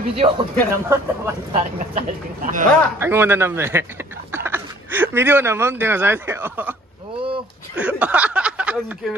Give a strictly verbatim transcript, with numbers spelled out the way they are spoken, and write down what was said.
Video ꯑꯩꯉꯣꯟꯗ ꯅꯝꯃꯦ ꯚꯤꯗꯤꯑꯣ ꯅꯝꯃꯝꯗꯦ ꯉꯁꯥꯏ꯫ ꯑꯣ.